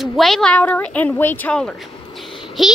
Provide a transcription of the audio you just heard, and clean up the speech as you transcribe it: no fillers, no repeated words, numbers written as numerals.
Way louder and way taller. He